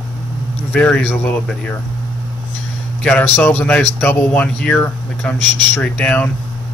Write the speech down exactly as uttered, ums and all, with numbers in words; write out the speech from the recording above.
Varies a little bit here. Got ourselves a nice double one here that comes straight down.